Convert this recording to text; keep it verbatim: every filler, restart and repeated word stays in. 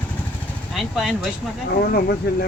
આઈન પા આઈન વશમાં કઈ. મશીન.